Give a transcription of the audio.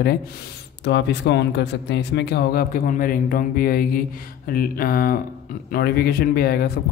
तो आप इसको ऑन कर सकते हैं। इसमें क्या होगा, आपके फ़ोन में रिंगटोन भी आएगी, नोटिफिकेशन भी आएगा, सब।